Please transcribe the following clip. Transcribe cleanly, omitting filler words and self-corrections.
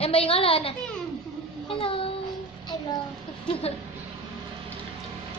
Em Bi ngó lên nè. Hello. Hello.